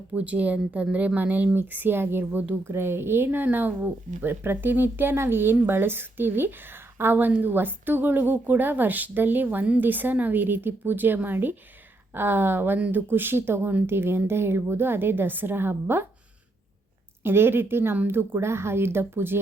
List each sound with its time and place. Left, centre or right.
0.1 s a woman's voice: right
3.2 s a woman's voice: right
17.2 s speech: right